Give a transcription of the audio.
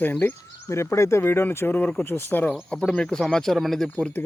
చేయండి. మీరు ఎప్పుడైతే వీడియోని చివరి వరకు చూస్తారో అప్పుడు మీకు సమాచారం అనేది పూర్తిగా.